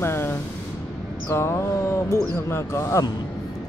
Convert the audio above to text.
Mà có bụi hoặc là có ẩm.